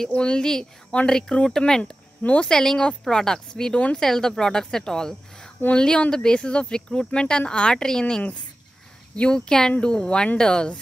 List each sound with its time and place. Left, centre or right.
0.1 s a woman's voice: centre
1.8 s speech: left
2.4 s a woman's voice: centre
3.7 s speech: left
4.0 s a woman's voice: centre